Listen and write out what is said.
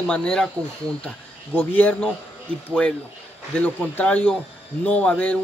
De manera conjunta, gobierno y pueblo. De lo contrario, no va a haber.